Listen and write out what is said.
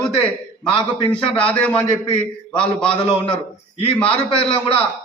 చదివితే మాకు పెన్షన్ రాదేమో అని చెప్పి వాళ్ళు బాధలో ఉన్నారు. ఈ మారుపేరులో కూడా.